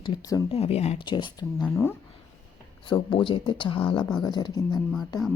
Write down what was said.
Clips ఉంటే అవి add చేస్తున్నాను. సో పూజ అయితే చాలా బాగా జరిగిందనమాట.